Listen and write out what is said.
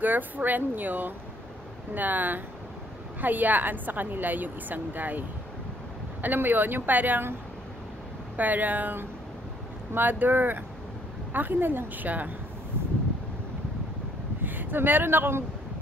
Girlfriend nyo na hayaan sa kanila yung isang guy. Alam mo yon, yung parang, "Mother, akin na lang siya." So, meron akong